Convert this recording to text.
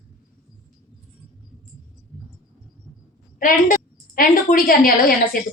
ரெண்டு குழிக்கரண்டி அளவு எண்ணெய் சேர்த்து.